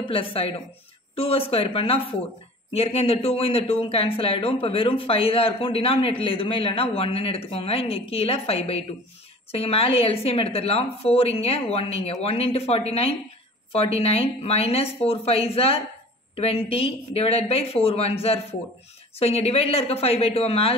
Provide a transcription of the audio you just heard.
Plus ஆகிடும். டூவை square பண்ணால் ஃபோர். இங்கே இருக்க இந்த டூவும் இந்த டூவும் கேன்சல் ஆகிடும். இப்போ வெறும் ஃபைவ் தான் இருக்கும். டினாமினேட்டரில் எதுவுமே இல்லைன்னா ஒன்னுன்னு எடுத்துக்கோங்க. இங்கே கீழே 5 by 2. ஸோ இங்கே மேலே எல்சிஎம் எடுத்துடலாம். ஃபோர் இங்கே, ஒன் இங்கே. 1 into 49, 49, minus 4 5 are 20 divided by 4 1 are 4. So இங்கே டிவைடில் இருக்க 5 பை 2 மேலே.